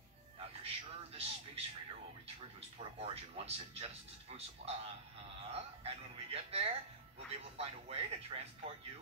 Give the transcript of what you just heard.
Now, you're sure this space freighter will return to its port of origin once it jettisons its food supply? Uh-huh. And when we get there, we'll be able to find a way to transport you.